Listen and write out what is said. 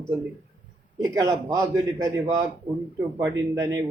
అవుతుంది. ఇక్కడ భాసుడి ప్రతిభ కుంటుపడిందనే.